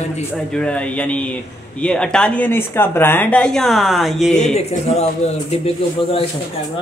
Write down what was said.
जो है, यानी ये इटालियन इसका ब्रांड है या ये देखें सर आप डिब्बे के ऊपर जरा इसका कैमरा।